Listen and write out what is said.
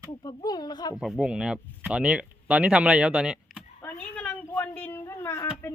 ปลูกผักบุ้งนะครับ ปลูกผักบุ้งนะครับ ตอนนี้ทำอะไรอยู่ครับตอนนี้ ตอนนี้กำลังพรวนดินขึ้นมาเป็น